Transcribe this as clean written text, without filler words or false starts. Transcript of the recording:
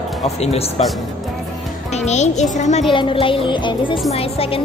of English Department. My name is Rahmadila Nurlaili and this is my second